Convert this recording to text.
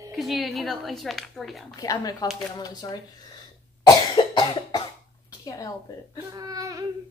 Because you need to at least write 3 down. Okay, I'm gonna cough again. I'm really sorry. Can't help it.